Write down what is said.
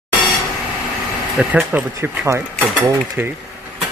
The test of a chip type, the bowl shape.